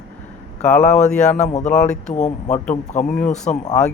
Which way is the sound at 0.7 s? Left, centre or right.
Left.